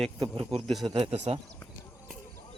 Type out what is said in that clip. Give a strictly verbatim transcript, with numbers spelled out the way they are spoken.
एक तर भरपूर दिसत आहे तसा.